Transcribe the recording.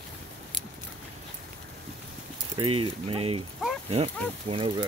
Three that may, yep, it went over that.